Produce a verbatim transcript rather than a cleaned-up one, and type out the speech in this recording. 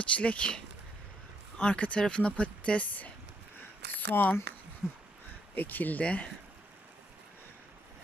Çilek. Arka tarafına patates, soğan ekildi.